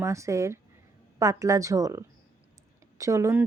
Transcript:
মাছের পাতলা ঝোল। চলুন।